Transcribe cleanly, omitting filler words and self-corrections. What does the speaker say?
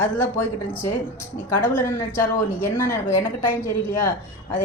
அதெல்லாம் போய்கிட்டு இருந்துச்சு. நீ கடவுள் என்ன நினச்சாரோ, நீ என்ன எனக்கு டைம் சரியில்லையா, அது.